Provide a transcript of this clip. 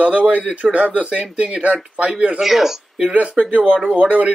Otherwise, it should have the same thing it had 5 years ago, irrespective of whatever.